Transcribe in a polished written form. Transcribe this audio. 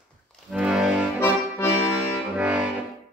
(no speech)